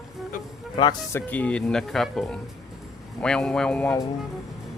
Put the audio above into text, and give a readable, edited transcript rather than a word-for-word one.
Plug Screen นะครับผม แววแววแวว。